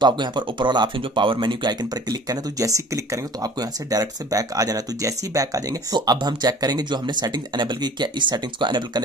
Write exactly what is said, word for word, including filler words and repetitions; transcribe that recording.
तो आपको यहाँ पर ऊपर वाला ऑप्शन जो पावर मेन्यू के आइकन पर क्लिक करना है। तो जैसे ही क्लिक करेंगे तो आपको यहाँ से डायरेक्ट से बैक आ जाना है। तो जैसे ही बैक आ जाएंगे तो अब हम चेक करेंगे जो हमने सेटिंग्स एनेबल की, क्या इस सेटिंग्स को एनेबल करने।